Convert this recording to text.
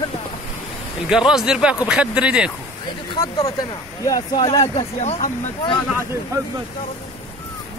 القراص دير بالكم بخدر أيديكم. ايدي تخدرت أنا. يا صلاتك يا محمد، صلاة محمد.